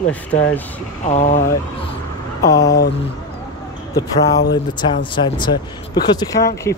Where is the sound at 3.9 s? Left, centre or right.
Centre.